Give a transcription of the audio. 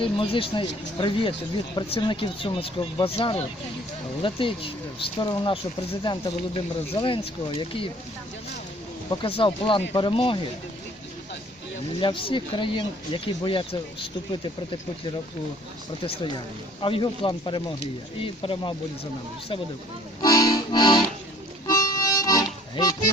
Музичний привіт від працівників Цуманського базару летить в сторону нашого президента Володимира Зеленського, який показав план перемоги для всіх країн, які бояться вступити проти Путлера у протистояння. А в його план перемоги є. І перемога буде за нами. Все буде Україна. Гей, ти.